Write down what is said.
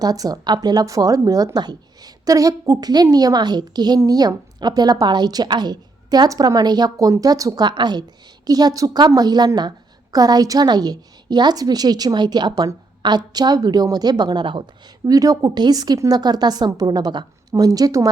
आपल्याला फळ मिळत नाही. तर हे कुठले नियम आहेत की हे नियम आपल्याला पाळायचे आहे, त्याचप्रमाणे ह्या कोणत्या चुका आहेत की ह्या चुका महिलांना करायच्या नाही आहे, याच विषयीची माहिती आपण आजच्या व्हिडिओमध्ये बघणार आहोत. व्हिडिओ कुठेही स्किप न करता संपूर्ण बघा, म्हणजे तुम्हाला.